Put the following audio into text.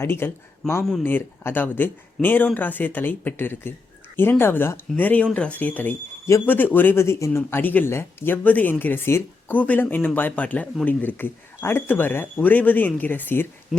அடிகள் மாமுன்னேர், அதாவது நேரோன்றாசிரியர் தலை பெற்றிருக்கு. இரண்டாவதா நிறையோன்றாசிரியர் தலை. எவ்வது உறைவது என்னும் அடிகளில் எவ்வது என்கிற சீர் கூவிலம் என்னும் வாய்ப்பாட்டில் முடிந்திருக்கு. அடுத்து வர்ற உறைவது என்கிற சீர்.